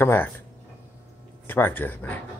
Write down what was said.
Come back. Come back, Jezebel.